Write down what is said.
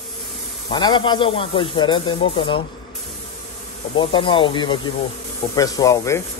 Mas nós vai fazer alguma coisa diferente, não tem boca não. Vou botar no ao vivo aqui pro pessoal ver.